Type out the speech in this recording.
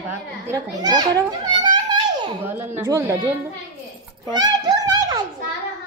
रखो रखो रखो, झोल दो, झोल दो थोड़ा।